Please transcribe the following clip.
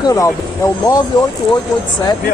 Canal. É o 98887.